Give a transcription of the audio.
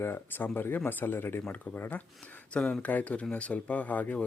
ಸಾಂಬಾರಿಗೆ ಮಸಾಲೆ ready ಮಾಡ್ಕೊಬರೋಣ. So ನಾನು ಕಾಯಿ ತುರಿನ ಸ್ವಲ್ಪ ಹಾಗೆ.